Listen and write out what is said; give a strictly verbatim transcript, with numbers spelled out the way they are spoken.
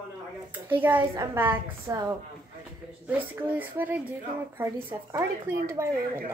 Hey guys, I'm back. So basically, this is what I do for my party. So I've already cleaned my room and